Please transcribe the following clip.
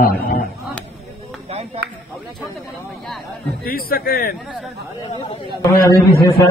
30 second. समय अभी भी शेष है।